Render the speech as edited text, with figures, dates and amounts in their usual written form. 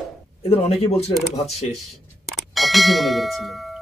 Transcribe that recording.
এদের অনেকেই বলছিল এদের ভাত শেষ, আপনি কি মনে করেছিলেন?